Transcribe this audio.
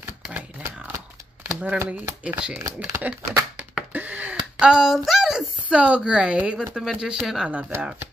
Right now. Literally itching. Oh, that is so great with the Magician. I love that.